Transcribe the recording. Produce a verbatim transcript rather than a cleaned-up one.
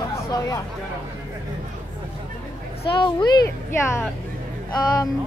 So yeah. So we, yeah, um.